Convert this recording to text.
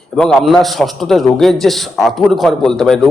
এবং আপনার ষষ্ঠতে রোগের যে আঁতুড় ঘর বলতে পারি,